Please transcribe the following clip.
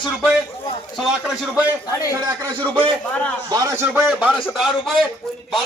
रुपये, 1125 रुपये, 1150 रुपये, 1200 रुपये, 1210 रुपये.